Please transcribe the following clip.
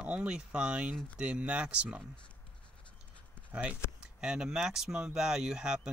Only find the maximum, right? And the maximum value happens.